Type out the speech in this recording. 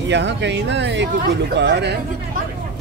यहाँ कहीं ना एक गुलकार है।